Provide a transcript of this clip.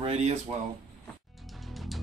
Ready as well.